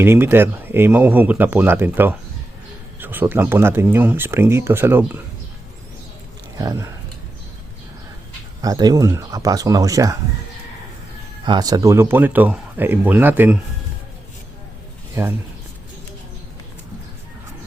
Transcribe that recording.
Mm, eh mahuhugot na po natin to. Susot lang po natin yung spring dito sa loob. Yan. At ayun, nakapasok na ho siya. At sa dulo po nito ay ibul natin. Yan.